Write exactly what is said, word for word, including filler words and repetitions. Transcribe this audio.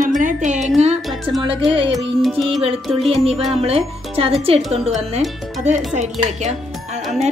നമ്മുടെ തേങ്ങ, പച്ചമുളക്, ഇഞ്ചി, വെളുത്തുള്ളി എന്നിവ നമ്മൾ ചതച്ചെടുത്തുകൊണ്ട് വന്ന് അത് സൈഡിൽ വെക്കാം. അന്നേരം.